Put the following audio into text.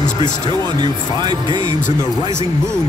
Bestow on you 5 games in the Rising Moon.